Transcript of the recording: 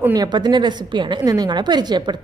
ഉണ്ണിയപ്പത്തിന്റെ റെസിപ്പിയാണ് ഇന്ന് നിങ്ങളെ പരിചയപ്പെടുത്തുന്നത്.